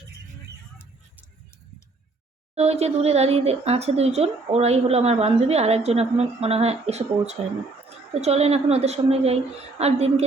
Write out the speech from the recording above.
তো ওই যে দূরে দাঁড়িয়ে আছে দুইজন, ওরাই হলো আমার বান্ধবী, আর একজন এখনও মনে হয় এসে পৌঁছায়নি। তো চলেন এখন ওদের সামনে যাই। আর দিনকে।